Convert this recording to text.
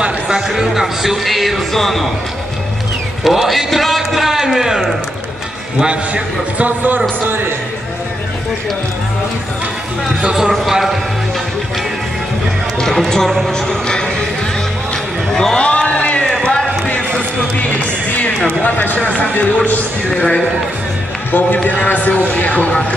Закрыл там всю air-зону. О, и truck driver! Вообще 540, sorry. 540 парк. Вот такой черный штукой. Nollie, barspin со ступенек, стильно. Влад вообще на самом деле очень стильный райдер. Помню, первый раз его приехал на